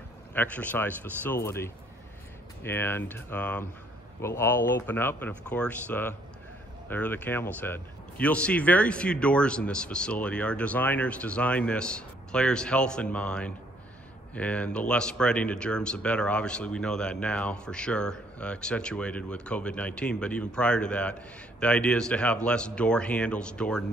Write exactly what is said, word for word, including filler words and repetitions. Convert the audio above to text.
Exercise facility, and um, we'll all open up, and of course, uh, there the camel's head. You'll see very few doors in this facility. Our designers designed this players' health in mind, and the less spreading of germs, the better. Obviously, we know that now for sure, uh, accentuated with COVID nineteen, but even prior to that, the idea is to have less door handles, door